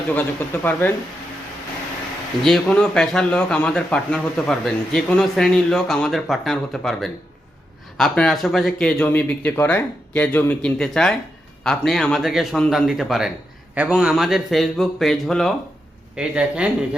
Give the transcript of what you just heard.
যোগাযোগ করতে পারবেন। যে কোনো পেশার লোক আমাদের পার্টনার হতে পারবেন, যে কোনো শ্রেণীর লোক আমাদের পার্টনার হতে পারবেন। আপনার আশেপাশে কে জমি বিক্রি করে, কে জমি কিনতে চায়, আপনি আমাদেরকে সন্ধান দিতে পারেন। এবং আমাদের ফেসবুক পেজ হলো, এই দেখেন।